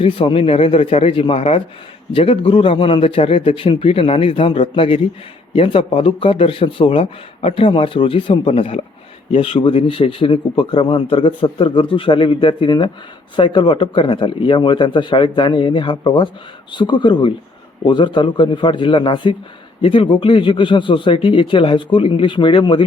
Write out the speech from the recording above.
श्री स्वामी नरेंद्राचार्यजी महाराज, जगद्गुरू रामानंदाचार्य, दक्षिणपीठ नाणीजधाम रत्नागिरी यांचा पादुका दर्शन सोहळा 18 मार्च रोजी संपन्न झाला. या शुभदिनी शैक्षणिक उपक्रमांतर्गत 70 गरजू शालेय विद्यार्थिनींना सायकल वाटप करण्यात आले. यामुळे त्यांचा शाळेत जाणे येणे हा प्रवास सुखकर होईल. ओझर, तालुका निफाड, जिल्हा नाशिक येथील Gokhale education society HL high school English मीडियममधील.